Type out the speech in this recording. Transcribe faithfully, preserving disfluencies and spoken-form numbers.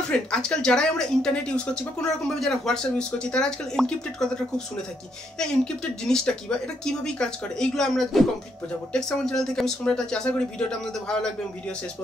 Friend, আজকাল যারাই আমরা ইন্টারনেট ইউজ করছি বা কোনো রকমভাবে যারা হোয়াটসঅ্যাপ ইউজ করছি, তারা আজকাল এনক্রিপ্টেড কথাটা খুব শুনে থাকি। এই এনক্রিপ্টেড জিনিসটা কী বা এটা কীভাবেই কাজ করে, এইগুলো আমরা আজকে কমপ্লিট বোঝাবো। টেক সামান চ্যানেল থেকে আমি সম্রাট আছি। আশা করি ভিডিওটা আপনাদের ভালো লাগবে এবং ভিডিও শেষ।